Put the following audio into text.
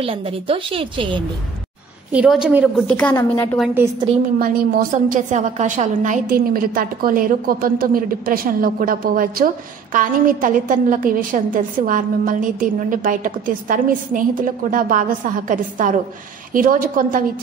అందరితో షేర్ చేయండి. ఈరోజు మీరు గుడ్డిగా నమ్మినటువంటి స్త్రీ మిమ్మల్ని మోసం చేసే అవకాశాలు ఉన్నాయి. దీన్ని మీరు తట్టుకోలేరు. కోపంతో మీరు డిప్రెషన్లో కూడా పోవచ్చు. కానీ మీ తల్లిదండ్రులకు ఈ విషయం తెలిసి వారు మిమ్మల్ని దీని నుండి బయటకు తీస్తారు. మీ స్నేహితులు కూడా బాగా సహకరిస్తారు. ఈరోజు కొంత